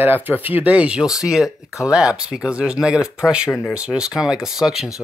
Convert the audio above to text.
After a few days, you'll see it collapse because there's negative pressure in there. So it's kind of like a suction. So